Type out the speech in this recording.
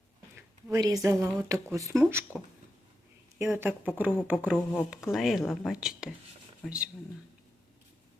Вирізала отаку смужку і отак по кругу обклеїла, бачите, ось вона.